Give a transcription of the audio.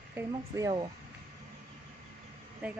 Cây móc diều. Đây.